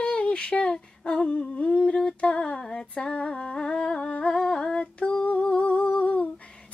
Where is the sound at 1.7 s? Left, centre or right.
Centre.